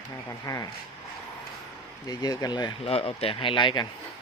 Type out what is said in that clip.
5,500 เยอะๆกันเลย เราเอาแต่ไฮไลท์กัน